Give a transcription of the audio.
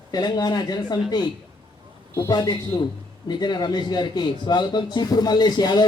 తెలంగాణ జనసమితి ఉపాధ్యక్షులు నిజన రమేష్ గారికి స్వాగతం. చీపురు మల్లేష్ యాదవ్.